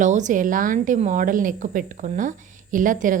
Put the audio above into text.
Blouse ఎలాంటి model neck పెట్టుకున్నా ఇలా తిరగ.